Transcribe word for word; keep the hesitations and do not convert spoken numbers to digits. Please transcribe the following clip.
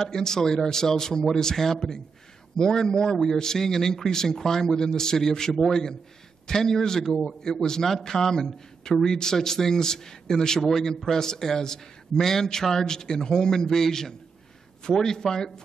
Insulate ourselves from what is happening. More and more, we are seeing an increase in crime within the city of Sheboygan. Ten years ago, it was not common to read such things in the Sheboygan press as man charged in home invasion, forty-five,